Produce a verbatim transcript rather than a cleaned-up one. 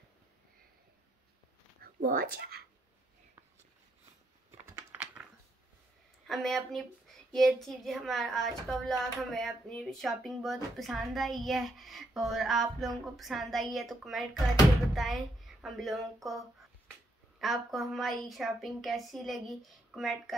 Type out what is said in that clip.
Watch. हमें अपनी ये चीज़, हमारा आज का व्लॉग, हमें अपनी शॉपिंग बहुत पसंद आई है और आप लोगों को पसंद आई है तो कमेंट करके बताएं हम लोगों को आपको हमारी शॉपिंग कैसी लगी, कमेंट कर।